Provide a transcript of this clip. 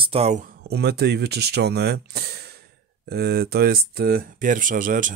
Został umyty i wyczyszczony. To jest pierwsza rzecz.